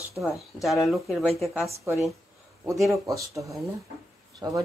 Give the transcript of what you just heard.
কষ্ট হয়, যারা লোকের বাড়িতে কাজ করে ওদেরও কষ্ট হয় না, সবার।